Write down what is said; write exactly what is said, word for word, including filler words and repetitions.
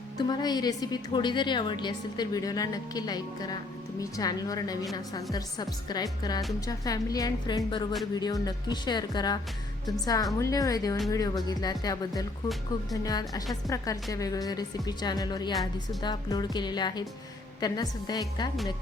तुम्हाला ही रेसिपी थोडी जरी आवडली असेल तर व्हिडिओला नक्की लाईक करा. तुम्ही चॅनलवर नवीन असाल तर सबस्क्राईब करा. तुमच्या फॅमिली अँड फ्रेंडबरोबर व्हिडिओ नक्की शेअर करा. तुमचा अमूल्य वेळ देऊन व्हिडिओ बघितला त्याबद्दल खूप खूप धन्यवाद. अशाच प्रकारच्या वेगवेगळ्या रेसिपी चॅनलवर याआधीसुद्धा अपलोड केलेल्या आहेत, त्यांनासुद्धा एकदा नक्की.